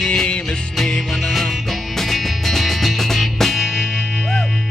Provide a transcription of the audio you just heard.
Miss me when I'm gone.